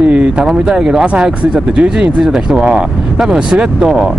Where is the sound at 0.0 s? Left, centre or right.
Right.